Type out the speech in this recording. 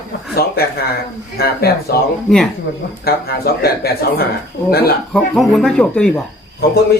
285 582 เนี่ย ครับ 528 825 โอ้ นั่นล่ะ ของคุณพระโชคตัวนี้บ่ ของคนมี